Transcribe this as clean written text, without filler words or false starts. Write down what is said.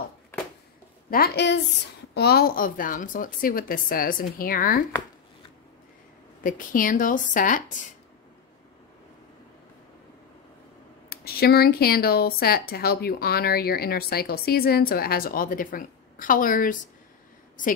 That is all of them. So let's see what this says in here. The candle set. Shimmering candle set to help you honor your inner cycle season. So it has all the different colors.